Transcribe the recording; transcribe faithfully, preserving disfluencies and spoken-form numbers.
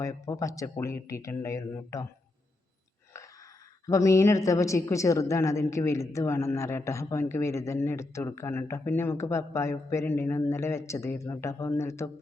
പോയപ്പോൾ പച്ചപ്പുളി കിട്ടിയിട്ടുണ്ടായിരുന്നു കേട്ടോ. അപ്പോൾ മീനെടുത്തപ്പോൾ ചിക്കു ചെറുതാണ്, അതെനിക്ക് വലുത് വേണമെന്ന് അറിയാം കേട്ടോ. അപ്പോൾ എനിക്ക് വലുത് തന്നെ എടുത്തു കൊടുക്കുകയാണ് കേട്ടോ. പിന്നെ നമുക്ക് പപ്പായ ഉപ്പേരി ഉണ്ടായിരുന്നു, ഇന്നലെ വെച്ചതായിരുന്നു കേട്ടോ. അപ്പോൾ ഇന്നലത്തെ.